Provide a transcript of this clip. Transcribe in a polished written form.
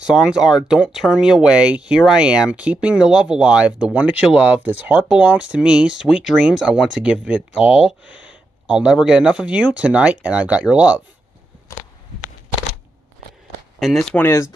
Songs are Don't Turn Me Away, Here I Am, Keeping the Love Alive, The One That You Love, This Heart Belongs to Me, Sweet Dreams, I Want to Give It All, I'll Never Get Enough of You, Tonight, and I've Got Your Love. And this one is